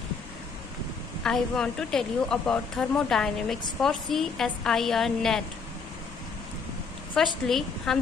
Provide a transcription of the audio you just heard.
I want to tell you about thermodynamics for CSIR NET. Firstly, हम